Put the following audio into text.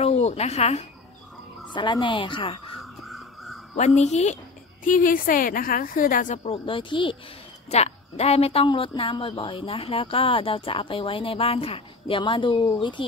ลูกนะคะ สะระแหน่ค่ะ วันนี้ที่พิเศษนะคะก็คือเราจะปลูกโดยที่ จะได้ไม่ต้องรดน้ำบ่อยๆนะแล้วก็เราจะเอาไปไว้ในบ้านค่ะเดี๋ยวมาดูวิธี